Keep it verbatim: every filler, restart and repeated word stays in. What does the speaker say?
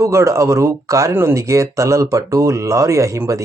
ಗೌಡ ಅವರು ಕಾರಿನೊಂದಿಗೆ ತಳ್ಳಲ್ಪಟ್ಟು ಲಾರಿಯ ಹಿಂಬದಿ.